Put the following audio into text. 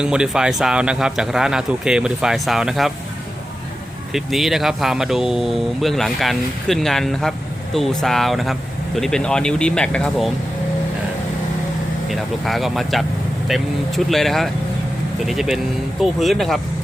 Modify Sound นะครับจากร้าน R2K Modify Sound นะครับ คลิปนี้นะครับพามาดูเบื้องหลังการขึ้นงานนะครับตู้ซาวนะครับ ตัวนี้เป็น All New D-Max นะครับผม นี่นะครับลูกค้าก็มาจัดเต็มชุดเลยนะครับ ตัวนี้จะเป็นตู้พื้นนะครับ